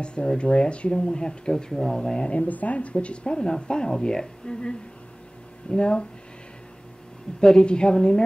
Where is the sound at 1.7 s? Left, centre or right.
Centre.